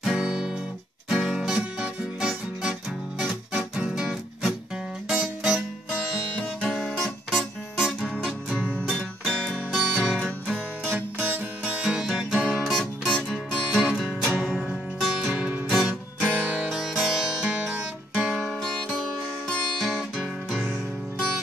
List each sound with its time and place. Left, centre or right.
0.0 s guitar: centre
1.0 s music: centre
5.9 s music: left
6.6 s music: centre
8.5 s music: centre
8.9 s music: centre
10.9 s music: right; by 12.4 s centre
12.5 s music: centre
16.2 s music: centre
16.7 s music: centre
18.3 s music: centre